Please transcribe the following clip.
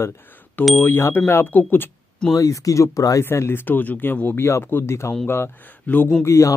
तो यहाँ पे मैं आपको कुछ इसकी जो प्राइस है लिस्ट हो चुकी हैं वो भी आपको दिखाऊंगा। लोगों की यहाँ।